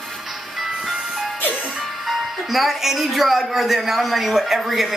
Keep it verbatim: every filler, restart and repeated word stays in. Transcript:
Not any drug or the amount of money will ever get me.